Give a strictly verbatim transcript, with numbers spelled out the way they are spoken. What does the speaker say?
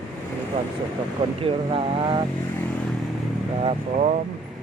มีความสุขกับคนที่รัก ครับผม